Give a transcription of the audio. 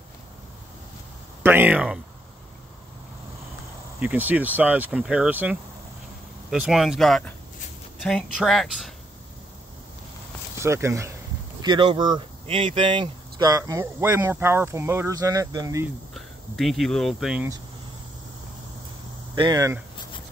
Bam! You can see the size comparison. This one's got tank tracks, so it can get over anything. It's got way more powerful motors in it than these dinky little things. And it's